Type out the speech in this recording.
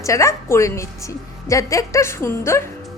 করে নিচ্ছি, যাতে একটা সুন্দর।